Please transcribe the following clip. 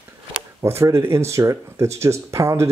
or threaded insert that's just pounded